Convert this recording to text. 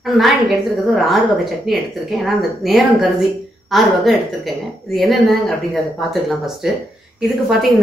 ஆனால் நான் இன்னைக்கு எடுத்திருக்கிறது ஒரு 6 வகை சட்னி எடுத்திருக்கேன். ஏன்னா அந்த நேரம் கருதி 6 வகை எடுத்திருக்கேங்க. இது என்னென்ன அப்படிங்கிறத பார்த்துக்கலாம். ஃபர்ஸ்ட்டு இதுக்கு பார்த்தீங்கன்னா